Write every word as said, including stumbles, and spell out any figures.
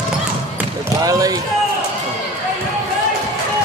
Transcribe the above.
Riley.